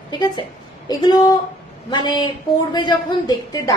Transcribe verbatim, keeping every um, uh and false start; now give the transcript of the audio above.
ঠিক আছে? এগুলো মানে পরবে যখন দেখতে।